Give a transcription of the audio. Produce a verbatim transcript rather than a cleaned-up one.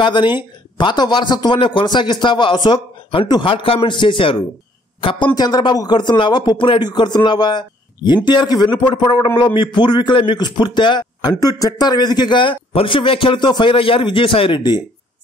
కాదని పాత వారసత్వాన్ని కొనసాగిస్తావా అశోక్ అంటూ హాట్ కామెంట్స్ చేశారు. కప్పం చంద్రబాబుకు కడుతున్నావా, పప్పునాయుడుకు కడుతున్నావా, ఎన్టీఆర్కి వెన్నుపోటు పొడవడంలో మీ పూర్వీకులే మీకు స్ఫూర్తా అంటూ ట్విట్టర్ వేదికగా పరుష వ్యాఖ్యలతో ఫైర్ అయ్యారు విజయసాయిరెడ్డి.